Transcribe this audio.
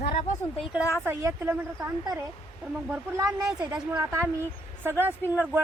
घरापासून तर इकडं असं 1 किलोमीटरचं अंतर आहे, तर मग भरपूर लांब न्यायचं आहे. त्याच्यामुळे आता आम्ही सगळं स्प्रिंकलर गोळा.